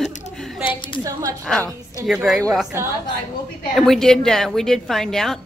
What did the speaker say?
Thank you so much, ladies. You're very welcome. Bye-bye. We'll be back. And we did find out.